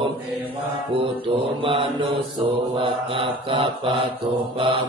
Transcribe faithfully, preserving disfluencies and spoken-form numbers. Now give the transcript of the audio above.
เทวะพุทโธมนุโสวะอากาปะโตปะ